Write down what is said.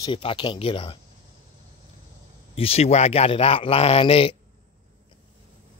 See if I can't get a... You see where I got it outlined at?